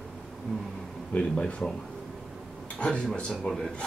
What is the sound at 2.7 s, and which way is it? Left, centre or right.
Speech, left.